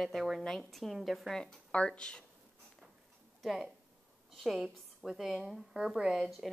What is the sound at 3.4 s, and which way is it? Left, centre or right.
A woman's voice, centre.